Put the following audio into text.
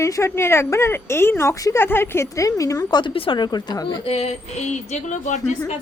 Screenshot নিয়ে রাখবেন। আর এই নকশি কাঁথার ক্ষেত্রে মিনিমাম কত পিস অর্ডার করতে হবে? এই যেগুলো গর্জিয়াস কাজ।